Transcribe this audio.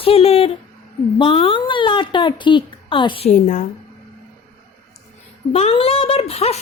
ছেলের বাংলাটা ঠিক আসে না। বাংলা আবার ভাষা।